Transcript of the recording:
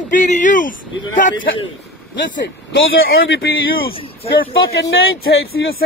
BDUs. These are not BDUs. Listen, those are Army BDUs. Their fucking name tapes even say.